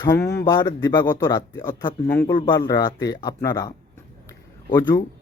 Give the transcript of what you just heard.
সোমবার দিবাগত রাতে অর্থাৎ মঙ্গলবার রাতে আপনারা অজু।